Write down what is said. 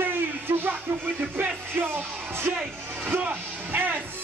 You rockin' with the best, y'all. J the S.